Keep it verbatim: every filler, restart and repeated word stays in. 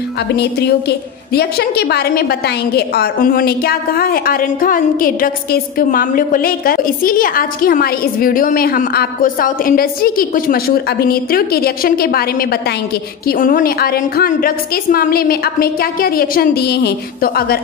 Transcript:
अभिनेत्रियों के रिएक्शन के बारे में बताएंगे और उन्होंने क्या कहा है आर्यन खान के ड्रग्स केस के मामले को लेकर। इसीलिए आज की हमारी इस वीडियो में हम आपको साउथ इंडस्ट्री की कुछ मशहूर अभिनेत्रियों के रिएक्शन के बारे में बताएंगे कि उन्होंने आर्यन खान ड्रग्स केस मामले में अपने क्या क्या रिएक्शन दिए हैं। तो अगर।